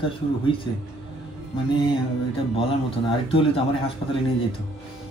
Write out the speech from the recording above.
শুরু হয়েছে, মানে এটা বলার মতো না। আরেকটু হলে তো আমার হাসপাতালে নিয়ে যেত।